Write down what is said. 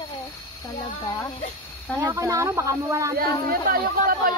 Talaga? Kaya ko na ano, baka mawala ang piling ko. Tayo ka.